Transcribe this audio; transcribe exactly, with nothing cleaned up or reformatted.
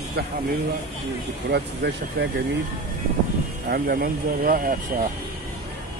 بتاعها عاملين الديكورات إزاي شكلها جميل، عامله منظر رائع بصراحة.